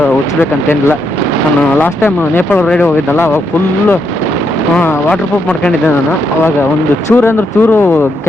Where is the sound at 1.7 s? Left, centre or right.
Left.